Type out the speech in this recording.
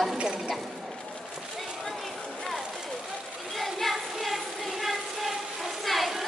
함께합니다.